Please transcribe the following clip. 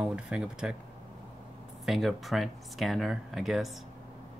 With the fingerprint scanner, I guess.